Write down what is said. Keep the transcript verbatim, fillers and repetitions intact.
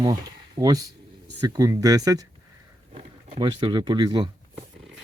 Ось секунд десять. Бачите, вже полізло.